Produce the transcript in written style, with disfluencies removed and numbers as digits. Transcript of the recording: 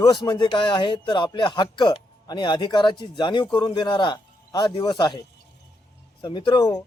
दिवस म्हणजे काय आहे, तर आपले हक्क आणि अधिकाराची जाणीव करून देणारा हा दिवस आहे. तर मित्र हो.